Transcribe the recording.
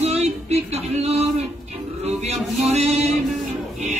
Soy picaflor, rubia morena.